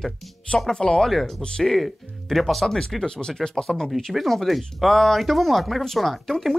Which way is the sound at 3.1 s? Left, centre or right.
Left.